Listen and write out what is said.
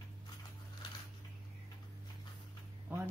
और।